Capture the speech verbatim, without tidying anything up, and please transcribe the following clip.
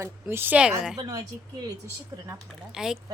आज विषय आहे का काय? बनवायची केळीचं शिकरण आपल्याला. ऐक.